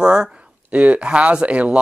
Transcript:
It has a